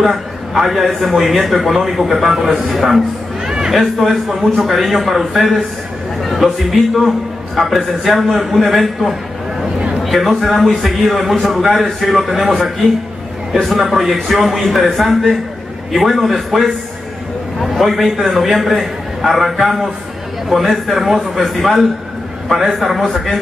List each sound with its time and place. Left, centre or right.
0.0 s a man's voice: centre
3.4 s a sound: centre
3.7 s a man's voice: centre